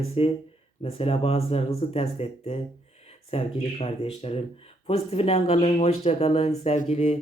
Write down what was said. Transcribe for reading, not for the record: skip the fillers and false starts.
Mesela bazılarınızı test etti. Sevgili kardeşlerim. Pozitifine kalın, hoşça kalın sevgili.